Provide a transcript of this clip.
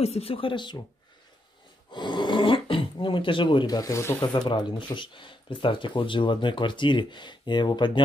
Все хорошо. Ну, ему тяжело, ребята, его только забрали. Ну что ж, представьте, кот жил в одной квартире, я его поднял.